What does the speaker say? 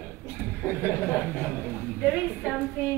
There is something.